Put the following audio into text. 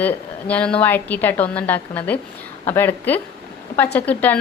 ഞാനൊന്ന് വഴറ്റിയിട്ടാട്ടോ ഒന്ന് ഉണ്ടാക്കണത്. അപ്പോൾ ഇടയ്ക്ക് പച്ചക്ക് ഇട്ടാണ്.